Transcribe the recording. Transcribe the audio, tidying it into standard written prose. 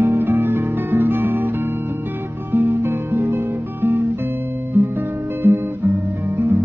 (no speech)